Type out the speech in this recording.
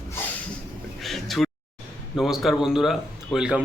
নমস্কার বন্ধুরা, welcome.